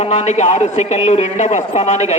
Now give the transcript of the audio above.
స్థానానికి 6 సెకండ్లు, రెండవ స్థానానికి.